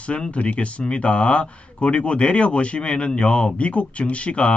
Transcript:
말씀드리겠습니다. 그리고 내려보시면은요, 미국 증시가